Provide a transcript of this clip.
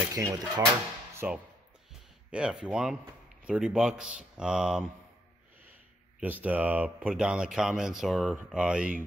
That came with the car. So yeah, if you want them, 30 bucks. Just put it down in the comments, or you